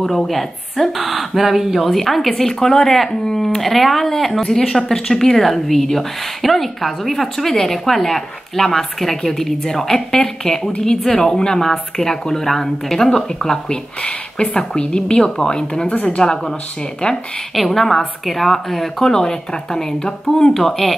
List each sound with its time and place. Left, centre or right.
0.0 s a woman's voice: centre
15.9 s speech: left
16.2 s speech: centre
17.6 s speech: centre